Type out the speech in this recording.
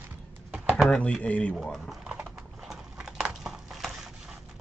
Currently 81.